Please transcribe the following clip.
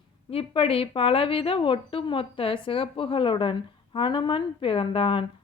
இப்படி பலவித ஒட்டுமொத்த சிறப்புகளுடன் ஹனுமன் பிறந்தான்.